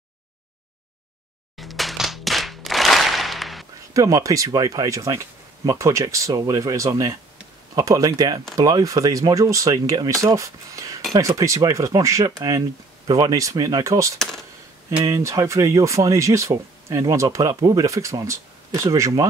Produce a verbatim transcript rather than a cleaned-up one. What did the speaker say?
Be on my P C Way page, I think, my projects or whatever it is on there. I'll put a link down below for these modules so you can get them yourself. Thanks to P C Way for the sponsorship and providing these for me at no cost. And hopefully you'll find these useful. And the ones I put up will be the fixed ones. This is version one.